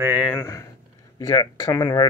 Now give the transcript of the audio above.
Then we got Kamen Rider.